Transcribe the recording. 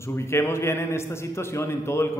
Nos ubiquemos bien en esta situación, en todo el